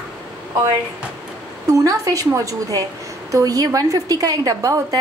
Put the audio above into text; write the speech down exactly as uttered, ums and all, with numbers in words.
और tuna fish मौजूद है। तो ये एक सौ पचास का एक डब्बा होता है।